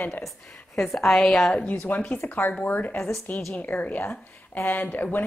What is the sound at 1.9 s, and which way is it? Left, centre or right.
A woman's voice, left.